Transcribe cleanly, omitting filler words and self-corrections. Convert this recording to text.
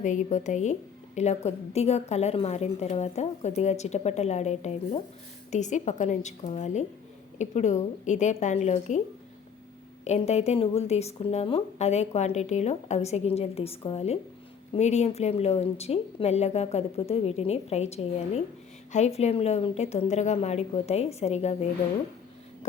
వేగిపోతాయి. ఇలా కొద్దిగా కలర్ మారిన తర్వాత కొద్దిగా చిటపటలాడే టైంలో తీసి పక్కన ఉంచుకోవాలి. ఇప్పుడు ఇదే ప్యాన్లోకి ఎంతైతే నువ్వులు తీసుకున్నామో అదే క్వాంటిటీలో అవిసె గింజలు తీసుకోవాలి. మీడియం ఫ్లేమ్లో ఉంచి మెల్లగా కదుపుతూ వీటిని ఫ్రై చేయాలి. హై ఫ్లేమ్లో ఉంటే తొందరగా మాడిపోతాయి, సరిగా వేగవు.